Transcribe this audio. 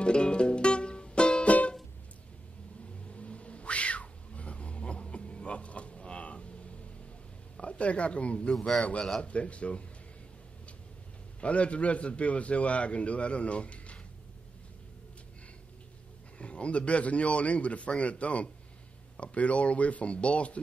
I think I can do very well. I think so. I let the rest of the people say what I can do. I don't know. I'm the best in New Orleans with a finger and a thumb. I played all the way from Boston.